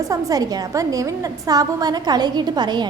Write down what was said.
സംസാരിക്കുകയാണ്. അപ്പോൾ നെവിൻ സാബുമാനെ കളിയാക്കിയിട്ട് പറയുകയാണ്.